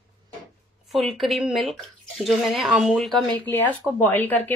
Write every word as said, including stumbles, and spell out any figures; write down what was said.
Full cream milk, जो मैंने अमूल का मिल्क लिया है उसको बॉईल करके।